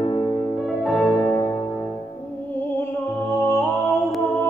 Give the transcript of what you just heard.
Un'aura.